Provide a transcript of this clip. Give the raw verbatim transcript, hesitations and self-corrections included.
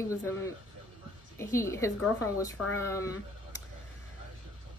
He was in, he, his girlfriend was from.